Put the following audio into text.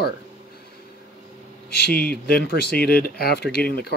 She then proceeded, after getting the car